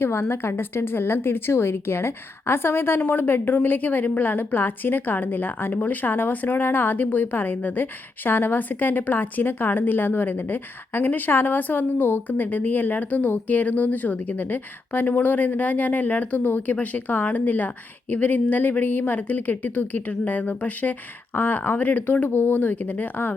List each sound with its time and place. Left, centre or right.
0.0 s a woman's voice: left